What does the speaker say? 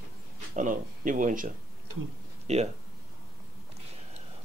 Анау не бойынша? Иә.